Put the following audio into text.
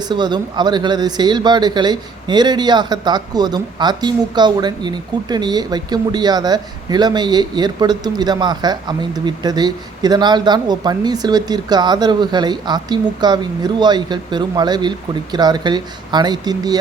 பேசுவதும் அவர்களது செயல்பாடுகளை நேரடியாக தாக்குவதும் அதிமுகவுடன் இனி கூட்டணியே வைக்க முடியாத நிலைமையை ஏற்படுத்தும் விதமாக அமைந்துவிட்டது. இதனால் தான் ஓ பன்னீர்செல்வத்திற்கு ஆதரவுகளை அதிமுகவின் நிர்வாகிகள் பெருமளவில் கொடுக்கிறார்கள். அனைத்திந்திய.